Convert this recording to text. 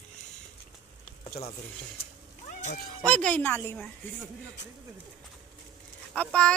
चलाते रहो, चलो। ओए गई नाली में। अब।